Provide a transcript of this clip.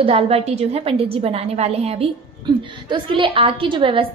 दाल बाटी जो है पंडित जी बनाने वाले हैं अभी। तो उसके लिए आग की जो व्यवस्था।